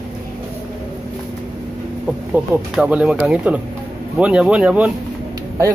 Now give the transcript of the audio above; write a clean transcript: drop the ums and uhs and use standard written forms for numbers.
Oh, tak boleh megang itu loh. Bun ya, Bun, ya, Bun. Ayo.